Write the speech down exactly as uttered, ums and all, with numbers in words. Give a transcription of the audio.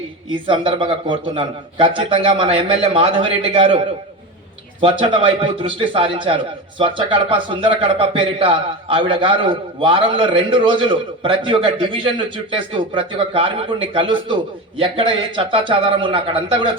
ఈ సందర్భంగా కోరుతున్నాను. ఖచ్చితంగా మన ఎమ్మెల్యే మాధవరెడ్డి గారు స్వచ్ఛత వైపు దృష్టి సారించారు. స్వచ్ఛ కడప సుందర కడప పేరిట ఆవిడ గారు వారంలో రెండు రోజులు ప్రతి ఒక్క డివిజన్ ను చుట్టేస్తూ, ప్రతి ఒక్క కార్మికుడిని కలుస్తూ, ఎక్కడ ఏ చెత్త చెదారం ఉన్నా అక్కడంతా కూడా.